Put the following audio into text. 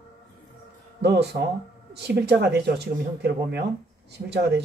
넣어서 11자가 되죠. 지금 형태를 보면 11자가 되죠.